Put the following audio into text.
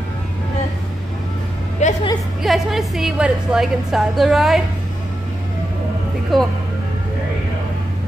You guys want to see what it's like inside the ride? Be cool.